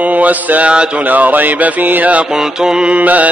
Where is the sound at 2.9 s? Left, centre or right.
Right.